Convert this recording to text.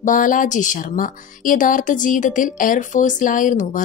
ബാലാജി ശർമ്മ. യഥാർത്ഥ ജീവിതത്തിൽ എയർഫോഴ്സിലായിരുന്നു.